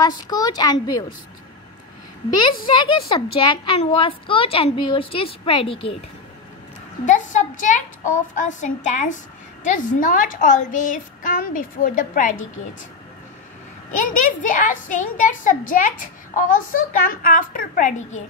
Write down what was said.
Coach and Bürst. Basic is subject and was coach and Bürst is predicate. The subject of a sentence does not always come before the predicate. In this, they are saying that subject also come after predicate.